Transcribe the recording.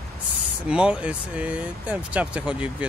Ten w czapce chodzi.